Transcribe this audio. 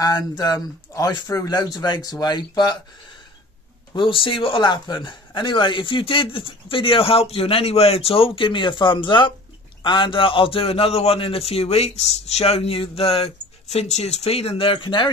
And I threw loads of eggs away, but we'll see what will happen. Anyway, if you did, the video helped you in any way at all, give me a thumbs up. And I'll do another one in a few weeks showing you the finches feeding their canary.